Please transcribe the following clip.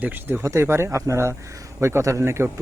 এদিক সেদিক হতেই পারে। আপনারা ওই কথাটা নিয়ে কেউ।